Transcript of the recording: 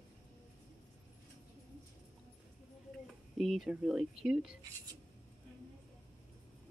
These are really cute.